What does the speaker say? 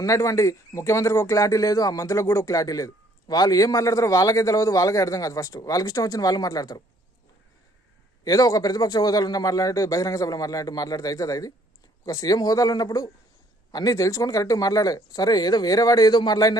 ఉన్నటువంటి ముఖ్యమంత్రికి ఒక క్లారిటీ లేదు, ఆ మంత్రులకు కూడా ఒక క్లారిటీ లేదు. వాళ్ళు ఏం మాట్లాడతారో వాళ్ళకే తెలియదు, వాళ్ళకే అర్థం కాదు. ఫస్ట్ వాళ్ళకి ఇష్టం వచ్చిన వాళ్ళు మాట్లాడతారు. ఏదో ఒక ప్రతిపక్ష హోదాలు ఉన్న మాట్లాడినట్టు, బహిరంగ సభలో మాట్లాడినట్టు మాట్లాడితే అవుతుంది ఇది? ఒక సీఎం హోదాలు ఉన్నప్పుడు అన్నీ తెలుసుకొని కరెక్ట్గా మాట్లాడాలి. సరే, ఏదో వేరే వాడు ఏదో మాట్లాడిన.